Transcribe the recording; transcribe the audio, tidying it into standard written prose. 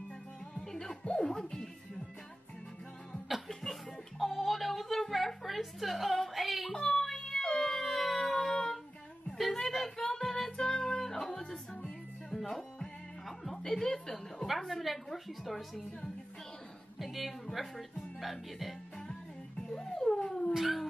They do. Ooh, monkeys. Oh, that was a reference to A. Oh yeah. Did they film that in Thailand? Oh, was it something? No, I don't know. They did film it. I remember that grocery store scene. I gave a reference. Remind me of that. Ooh.